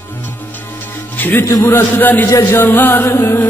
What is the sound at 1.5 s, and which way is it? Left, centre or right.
Music, left.